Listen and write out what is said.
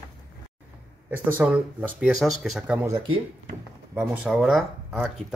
Estas son las piezas que sacamos de aquí. Vamos ahora a quitar.